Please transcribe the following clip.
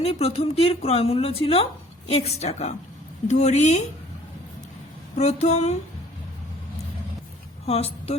প্রথমটির ক্রয় মূল্য ছিল এক্স টাকা। ধরি প্রথম হস্ত।